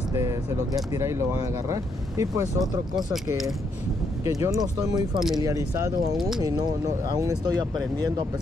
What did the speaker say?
Se los voy a tirar y lo van a agarrar. Y pues otra cosa que yo no estoy muy familiarizado aún y no aún estoy aprendiendo a pescar.